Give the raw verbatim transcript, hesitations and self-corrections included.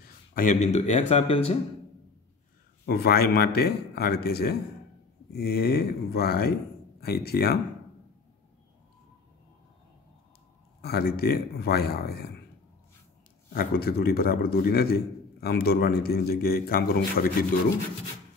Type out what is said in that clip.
અહીંયા બિંદુ એક્સ આપેલ છે, વાય માટે આ રીતે છે, એ વાય અહીંથી આમ આ રીતે વાય આવે છે. આકૃતિ થોડી બરાબર દોરી નથી, આમ દોરવાની તેની જગ્યાએ કામ કરું, હું ફરીથી દોરું.